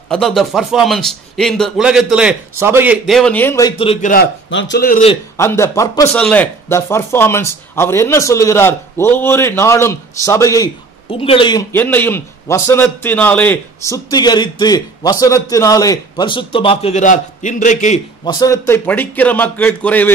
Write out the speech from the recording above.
அதான் the performance. இந்த உலகத்திலே சபையை தேவன் ஏன் வைத்திருக்கிறார்? நான் சொல்லுகிறது அந்த பர்பஸ் அல்ல, த பர்ஃபார்மன்ஸ். அவர் என்ன சொல்லுகிறார்? ஒவ்வொரு நாளும் சபையை உங்களையும் என்னையும் வசனத்தினாலே சுத்திகரித்து வசனத்தினாலே பரிசுத்தமாக்குகிறார். இன்றைக்கு வசனத்தை படிக்கிற மக்கள் குறைவு.